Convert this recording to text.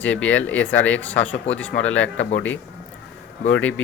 JBL SRX 725 মডেলের একটা body.